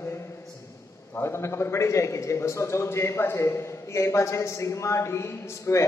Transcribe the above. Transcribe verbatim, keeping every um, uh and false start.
તો હવે તમને ખબર પડી જાય કે જે બસો ચૌદ જે આપ્યા છે એ આપ્યા છે sigma D square.